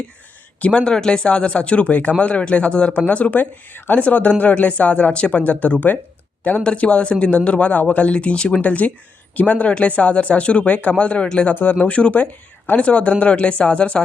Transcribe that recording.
किमान दर भेटले 6700 रुपये, कमाल दर भेटले 7050 रुपये आणि सर्वात दर भेटले 6875 रुपये. त्यानंतरची बाजार समिती नंदुरबार, आवक आलेली 300 क्विंटलची. किमान दर भेटले 6400 रुपये, कमाल दर भेटले 7900 रुपये आणि सर्वात दर भेटले 6600.